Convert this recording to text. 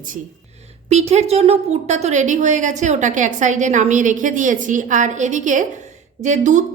পিঠের জন্য পুরটা তো রেডি হয়ে গেছে, ওটাকে এক সাইডে নামিয়ে রেখে দিয়েছি। আর এদিকে যে দুধ